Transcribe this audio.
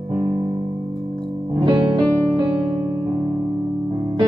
(no speech)